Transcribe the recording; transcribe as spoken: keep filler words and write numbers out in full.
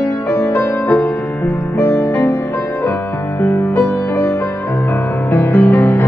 (no speech)